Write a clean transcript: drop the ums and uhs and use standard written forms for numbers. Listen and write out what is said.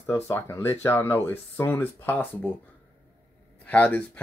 Stuff so I can let y'all know as soon as possible how this.